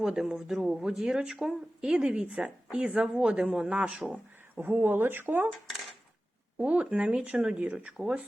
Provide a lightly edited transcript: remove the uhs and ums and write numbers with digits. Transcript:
Вводимо в другу дірочку і дивіться, і заводимо нашу голочку у намічену дірочку. Ось.